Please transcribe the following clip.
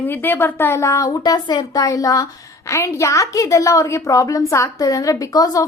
ನಿದ್ದೆ ಬರ್ತಾ ಇಲ್ಲ, ಊಟ ಸೇರ್ತಾ ಇಲ್ಲ. ಅಂಡ್ ಯಾಕೆ ಇದೆಲ್ಲ ಅವ್ರಿಗೆ ಪ್ರಾಬ್ಲಮ್ಸ್ ಆಗ್ತಾ ಇದೆ ಅಂದ್ರೆ because of